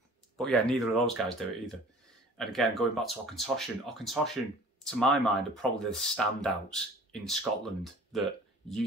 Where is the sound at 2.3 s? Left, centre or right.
Centre.